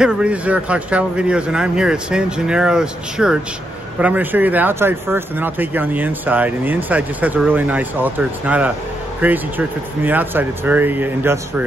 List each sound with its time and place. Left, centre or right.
0.0 s speech: centre